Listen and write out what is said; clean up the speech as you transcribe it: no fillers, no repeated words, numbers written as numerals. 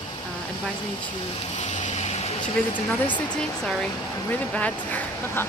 Advised me to visit another city. Sorry, I'm really bad.